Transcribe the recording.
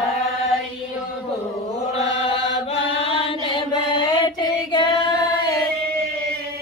भोला बन बैठ गए।